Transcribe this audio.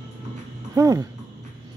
Huh.